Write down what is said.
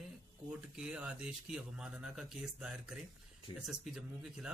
Court के आदेश की अवमानना का केस दायर करें एसएसपी जम्मू के खिलाफ।